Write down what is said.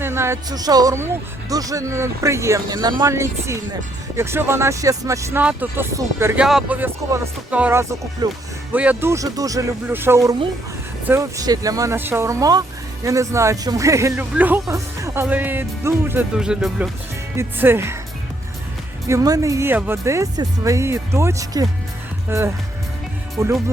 На цю шаурму дуже приємні, нормальні ціни. Якщо вона ще смачна, то супер. Я обов'язково наступного разу куплю, бо я дуже-дуже люблю шаурму. Це взагалі для мене шаурма. Я не знаю, чому я її люблю, але я її дуже-дуже люблю. І в мене є в Одесі свої точки улюблені.